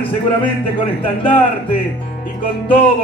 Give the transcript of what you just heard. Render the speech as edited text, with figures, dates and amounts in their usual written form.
Seguramente con estandarte y con todo.